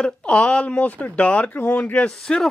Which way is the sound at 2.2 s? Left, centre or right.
Centre.